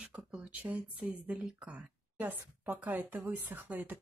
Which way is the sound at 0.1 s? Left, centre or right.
Right.